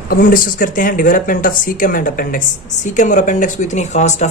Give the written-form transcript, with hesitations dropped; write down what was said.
अब हम डिस्कस करते हैं development of caecum and appendix. Caecum और अपेंडिक्स को इतनी खास टफ।